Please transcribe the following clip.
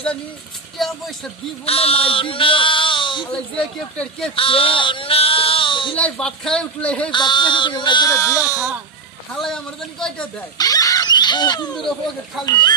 জানি টিয়া পয়সা দিব না নাই দিব। আলে যে কেপ্টের কেপটে দিলাই ভাত খাই উঠলে সেই ভাত খেতে থেকে বাই করে দিয়া খা। খালাই আমার জানি কয়টা দেয়, বহুদিন ধরে পকেট খালি।